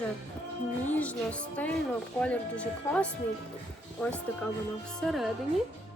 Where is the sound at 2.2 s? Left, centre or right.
Centre.